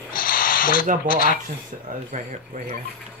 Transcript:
There's a bolt action right here, right here.